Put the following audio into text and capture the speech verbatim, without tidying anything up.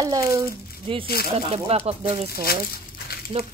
Hello, this is at the back of the resort. Look.